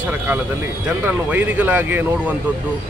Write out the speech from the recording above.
ಕಾಲದಲ್ಲಿ ಜನರನ್ನು ವೈರಿಗಳಾಗಿ ನೋಡುವಂಥದ್ದು.